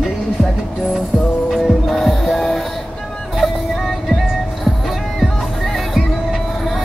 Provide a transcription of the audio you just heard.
Least I could do is throw away my cash.